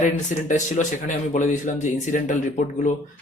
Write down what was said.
Incident এসেছিল, সেখানে আমি বলে দিয়েছিলাম যে ইনসিডেন্টাল রিপোর্টগুলো।